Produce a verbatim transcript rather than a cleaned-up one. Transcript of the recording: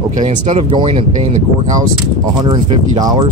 Okay, instead of going and paying the courthouse a hundred fifty dollars,